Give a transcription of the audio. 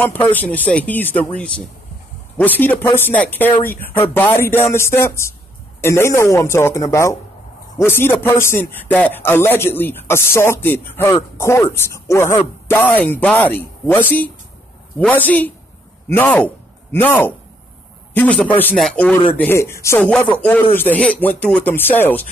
One person and say he's the reason. Was he the person that carried her body down the steps? And they know who I'm talking about. Was he the person that allegedly assaulted her corpse or her dying body? Was he? Was he? No. No. He was the person that ordered the hit. So whoever orders the hit went through it themselves.